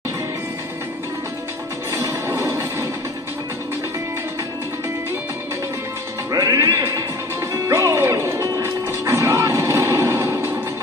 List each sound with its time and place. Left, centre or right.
1.9 s music: right
6.3 s music: right